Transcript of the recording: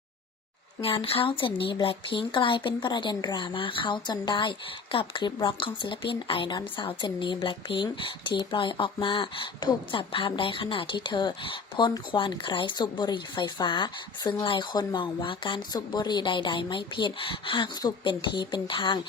งานเข้าเจนนี่แบล็คพิงค์กลายเป็นประเด็นดราม่าเข้าจนได้ กับคลิป vlog ของศิลปินไอดอลสาวเจนนี่แบล็คพิงค์ที่ปล่อยออกมา ถูกจับภาพได้ขณะที่เธอพ่นควันคล้ายสูบบุหรี่ไฟฟ้า ซึ่งหลายคนมองว่าการสูบบุหรี่ใดๆไม่ผิด หากสูบเป็นที่เป็นทาง